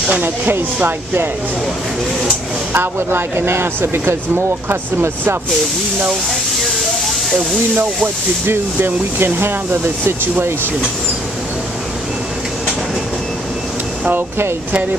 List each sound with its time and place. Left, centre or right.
0.2 s speech: right
2.7 s speech: right
7.7 s speech: right
8.5 s speech: right